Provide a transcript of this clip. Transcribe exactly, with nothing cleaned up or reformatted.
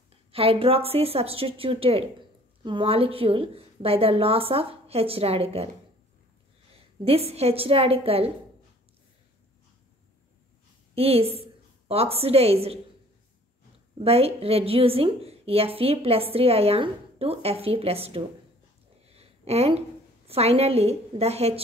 hydroxy substituted molecule by the loss of H radical. This H radical is oxidized by reducing Fe plus three ion to Fe plus two, and finally the H